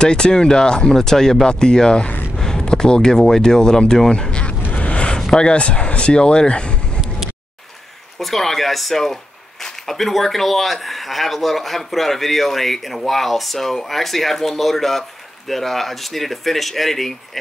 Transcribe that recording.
Stay tuned. I'm going to tell you about the little giveaway deal that I'm doing. All right, guys, see y'all later. What's going on, guys? So I've been working a lot. I haven't put out a video in a while. So I actually had one loaded up that I just needed to finish editing.